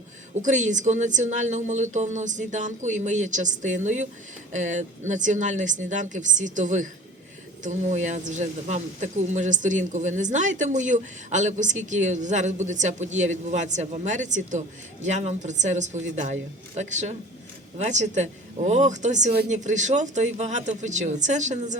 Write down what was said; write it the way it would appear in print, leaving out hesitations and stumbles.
Українського національного молитовного сніданку, і ми є частиною національних сніданків світових. Тому я вже вам таку, може, сторінку ви не знаєте мою, але оскільки зараз буде ця подія відбуватися в Америці, то я вам про це розповідаю. Так що, бачите, о, хто сьогодні прийшов, той багато почув. Це ще називається.